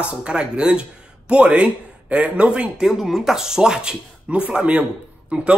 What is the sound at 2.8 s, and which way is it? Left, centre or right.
Speech, centre.